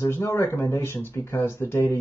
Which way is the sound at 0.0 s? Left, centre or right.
Left.